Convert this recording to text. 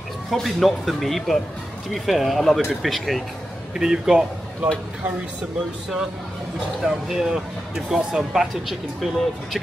It's probably not for me, but to be fair, I love a good fish cake. You know, you've got like curry samosa, which is down here. You've got some battered chicken fillet, some chicken.